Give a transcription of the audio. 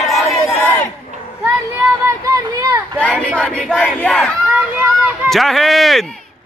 कर लिया भाई, कर लिया, कर लिया भाई। जय हिंद।